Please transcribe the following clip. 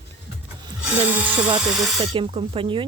Будемо відшивати ось таким компаньйоном.